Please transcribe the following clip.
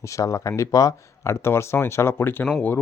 இன்ஷா அல்லாஹ் கண்டிப்பாக அடுத்த வருஷம் இன்ஷா அல்லாஹ் பிடிக்கணும். ஒரு